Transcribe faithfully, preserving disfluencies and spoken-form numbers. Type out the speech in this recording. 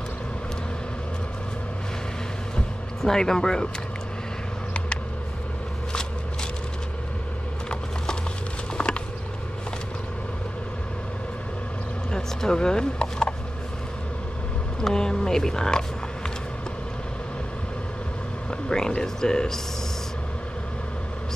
It's not even broke. That's still good. Eh, maybe not. What brand is this?